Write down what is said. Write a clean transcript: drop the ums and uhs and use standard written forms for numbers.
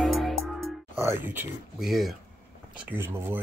All right, YouTube, we here. Excuse my voice.